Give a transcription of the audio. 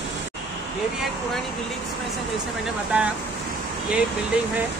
ये भी एक पुरानी बिल्डिंग्स में से, जैसे मैंने बताया, ये एक बिल्डिंग है।